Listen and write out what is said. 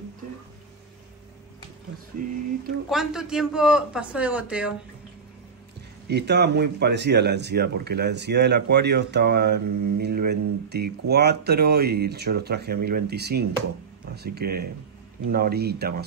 Despacito. ¿Cuánto tiempo pasó de goteo? Y estaba muy parecida la densidad, porque la densidad del acuario estaba en 1024 y yo los traje a 1025. Así que una horita más.